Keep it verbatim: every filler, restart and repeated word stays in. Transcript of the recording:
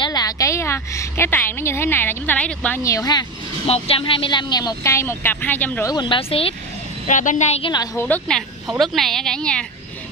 Đó là cái cái tàn nó như thế này là chúng ta lấy được bao nhiêu ha. một trăm hai mươi lăm ngàn một cây, một cặp hai trăm rưỡi Quỳnh bao ship. Rồi bên đây cái loại thủ đức nè, thủ đức này á cả nhà.